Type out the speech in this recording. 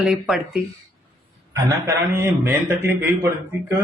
તકલીફ પડતી? આના કારણે મેઇન તકલીફ એવી પડતી હતી કે.